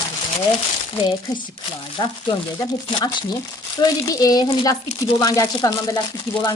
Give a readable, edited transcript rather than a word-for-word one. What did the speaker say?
Ve kaşıklar da göndereceğim. Hepsini açmayayım. Böyle bir hani lastik gibi olan, gerçek anlamda lastik gibi olan.